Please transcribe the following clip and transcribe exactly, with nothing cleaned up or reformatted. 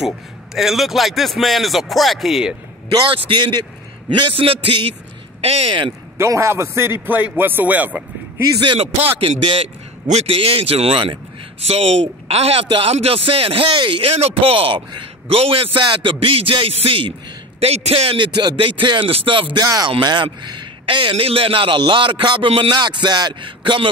And look like this man is a crackhead, dark-skinned, missing the teeth, and don't have a city plate whatsoever. He's in the parking deck with the engine running. So I have to, I'm just saying, hey, Interpol, go inside the B J C. They tearing it, they tearing the stuff down, man. And they letting out a lot of carbon monoxide coming.